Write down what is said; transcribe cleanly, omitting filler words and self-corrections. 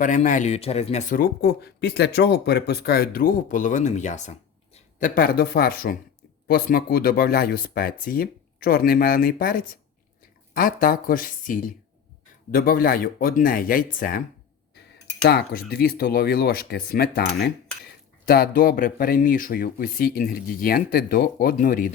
Перемелюю через м'ясорубку, після чого перепускаю другу половину м'яса. Тепер до фаршу по смаку додаю спеції, чорний мелений перець, а також сіль. Добавляю одне яйце, також 2 столові ложки сметани та добре перемішую усі інгредієнти до однорідності.